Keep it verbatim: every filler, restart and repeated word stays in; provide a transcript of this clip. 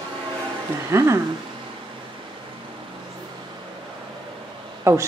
Aha. Oh,